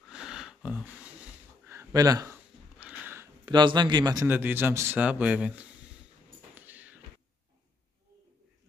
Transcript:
Belə. Birazdan qiymətini də deyəcəm sizə bu evin.